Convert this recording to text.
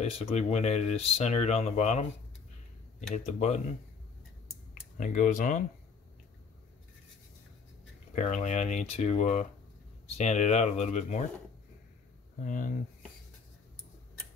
Basically, when it is centered on the bottom, you hit the button and it goes on. Apparently I need to stand it out a little bit more. And